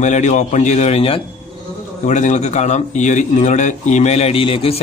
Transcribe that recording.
Email ID open ചെയ്ത് കഴിഞ്ഞാൽ ഇവിടെ നിങ്ങൾക്ക് കാണാം, ഈ ഒരു നിങ്ങളുടെ ഇമെയിൽ ഐഡിയിലേക്ക്.